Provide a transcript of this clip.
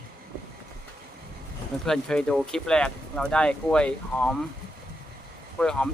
เพื่อนๆเคยดูคลิปแรกเราได้กล้วยหอม